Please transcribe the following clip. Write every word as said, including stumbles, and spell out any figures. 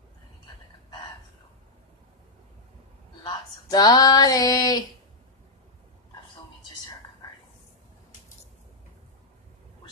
And you got like a bad flu. Lots of Donnie! That flu means you're seroconverting.